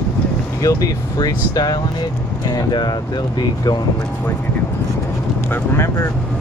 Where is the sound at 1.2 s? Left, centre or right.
Left.